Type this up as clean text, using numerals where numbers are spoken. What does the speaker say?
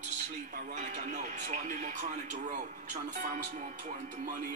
To sleep, ironic, I know. So I need more chronic to roll. Trying to find what's more important than money.